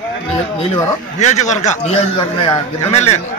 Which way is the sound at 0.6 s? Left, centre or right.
Centre.